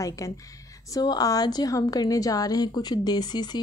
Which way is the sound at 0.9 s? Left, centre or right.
Centre.